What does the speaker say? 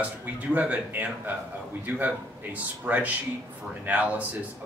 We do have a spreadsheet for analysis.